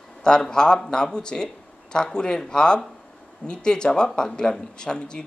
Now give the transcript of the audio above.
তার ভাব না বুঝে ঠাকুরের ভাব নিতে যাওয়া পাগলামি। স্বামীজির।